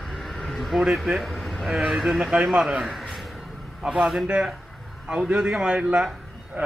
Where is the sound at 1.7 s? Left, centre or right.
Centre.